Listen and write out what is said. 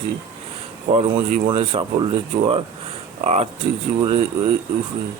কর্মজীবনে সাফল্যের জোয়ার, আর্থিক জীবনে।